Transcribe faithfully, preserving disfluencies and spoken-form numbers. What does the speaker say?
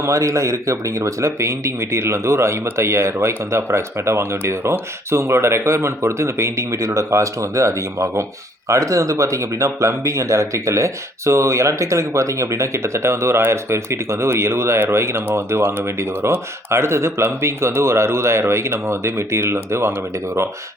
மாதிரிலாம் இருக்குது அப்படிங்கிற பட்சத்தில் பெயிண்டிங் மெட்டீரியல் வந்து ஒரு ஐம்பத்தையாயிரம் ரூபாய்க்கு வந்து அப்ராக்சிமேட்டாக வாங்க வேண்டியது வரும். ஸோ உங்களோட ரெக்குயர்மெண்ட் பொறுத்து இந்த பெயிண்டிங் மெட்டீரியலோட காஸ்ட்டும் வந்து அதிகமாகும். அடுத்தது வந்து பார்த்திங்க அப்படின்னா plumbing and electrical. So எலக்ட்ரிக்கலுக்கு பார்த்திங்க அப்படின்னா கிட்டத்தட்ட வந்து ஒரு ஆயிரம் ஸ்கொயர் ஃபீட்டுக்கு வந்து ஒரு எழுபதாயிரம் ரூபாய்க்கு நம்ம வந்து வாங்க வேண்டியது வரும். அடுத்தது ப்ளம்பிங்க்கு வந்து ஒரு அறுபதாயிரம் ரூபாய்க்கு நம்ம வந்து மெட்டீரியல் வந்து வாங்க வேண்டியது வரும்.